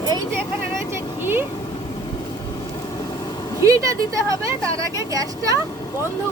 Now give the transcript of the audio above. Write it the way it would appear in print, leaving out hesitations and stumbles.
এই যে এখানে রয়েছে ঘি, ঘিটা দিতে হবে, তার আগে গ্যাসটা বন্ধ।